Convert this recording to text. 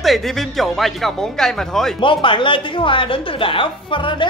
Tỷ thì viêm trụ bay chỉ còn 4 cây mà thôi. Một bạn Lê Tiến Hòa đến từ đảo Faraday.